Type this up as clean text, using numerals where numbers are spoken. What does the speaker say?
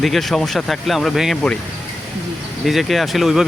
দিকের সমস্যা থাকলে আমরা ভেঙে পড়ি, নিজেকে আসলে ওইভাবে।